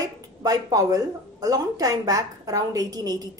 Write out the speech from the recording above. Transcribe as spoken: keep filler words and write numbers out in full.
By Powell a long time back, around eighteen eighty-three.